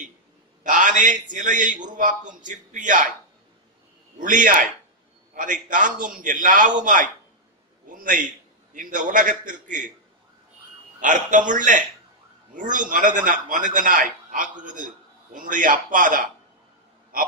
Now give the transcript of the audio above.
தானே சிலையை உருவாக்கும் சிற்பியாய், ஒளியாய், அதை தாங்கும் எல்லாவுமாய் உன்னை இந்த உலகத்திற்கு அர்த்தமுள்ள முழு மனிதனாய் ஆக்குவது உன்னுடைய அப்பாதான்.